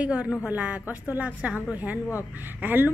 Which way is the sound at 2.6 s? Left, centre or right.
Right.